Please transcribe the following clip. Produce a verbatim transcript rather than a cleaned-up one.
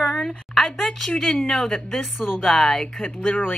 I bet you didn't know that this little guy could literally